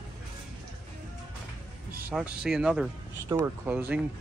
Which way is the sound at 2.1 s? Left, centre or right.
Centre.